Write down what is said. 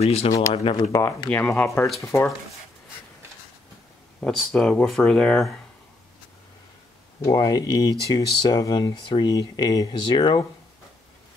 Reasonable. I've never bought Yamaha parts before. That's the woofer there. YE273A0.